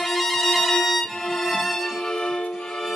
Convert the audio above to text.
(no speech)